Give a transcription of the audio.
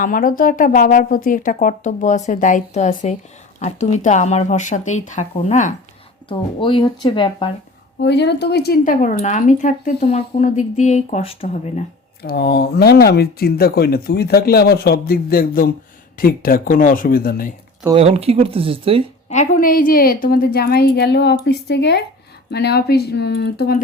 আমারও তো একটা বাবার প্রতি একটা কর্তব্য আছে, দায়িত্ব আছে, আর তুমি তো আমার ভরসাতেই থাকো না। তো ওই হচ্ছে ব্যাপার। ওই জন্য তুমি চিন্তা করো না, আমি থাকতে তোমার কোনো দিক দিয়েই কষ্ট হবে না। ও, না না, আমি চিন্তা করি না, তুই থাকলে আমার সব দিক দিয়ে একদম ঠিকঠাক, কোনো অসুবিধা নেই। তো এখন কি করতেছিস তুই? এখন এই যে তোমাদের জামাই গেল অফিস থেকে, মানে অফিস তোমাদের।